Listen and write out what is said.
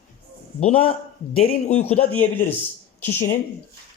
Buna derin uykuda diyebiliriz. Kişinin